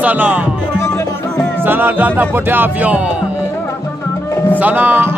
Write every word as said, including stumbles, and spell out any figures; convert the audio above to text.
Sana Sana daan na Petit Avion. Sana.